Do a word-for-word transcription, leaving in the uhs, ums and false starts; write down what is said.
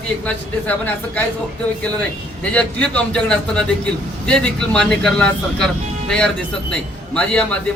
एकनाथ शिंदे साहेबांनी असं काहीच वक्तव्य केलं नाही. त्याच्या क्लिप आमच्याकडे असताना देखील ते देखील मान्य करायला सरकार तयार दिसत नाही. माझी या माध्यम.